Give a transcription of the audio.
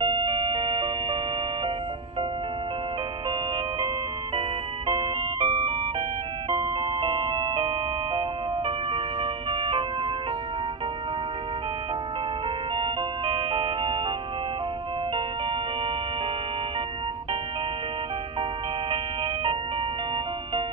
(no speech)